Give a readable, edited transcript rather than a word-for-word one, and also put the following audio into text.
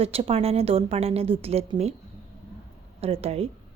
स्वच्छ पाण्याने 2 पाण्याने धुतलेत मी रताळी.